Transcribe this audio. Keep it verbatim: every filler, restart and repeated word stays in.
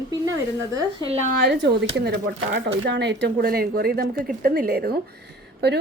പിന്നെ വരുന്നത് എല്ലാവരും ചോദിക്കുന്നൊരു പൊട്ട കേട്ടോ. ഇതാണ് ഏറ്റവും കൂടുതൽ എൻക്വയറി. ഇത് നമുക്ക് കിട്ടുന്നില്ലായിരുന്നു. ഒരു.